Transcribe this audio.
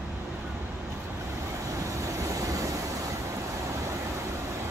(no speech)